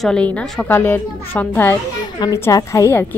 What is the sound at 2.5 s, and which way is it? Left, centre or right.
Speech, left.